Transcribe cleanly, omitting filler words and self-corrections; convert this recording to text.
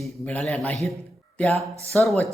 मिळाल्या नाहीत त्या सर्व.